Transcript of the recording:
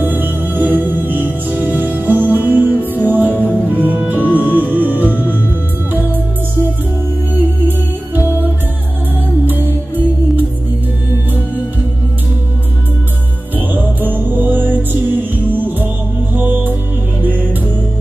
你的日子，阮全过。感谢天予咱的一切。我无爱只有风风烈烈。